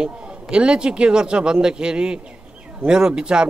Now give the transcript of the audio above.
यसले चाहिँ के गर्छ भन्दाखेरि मेरो विचार।